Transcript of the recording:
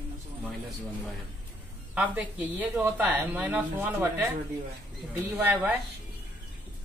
-1 by. अब देखिए ये जो होता है -1 बटे D Y by.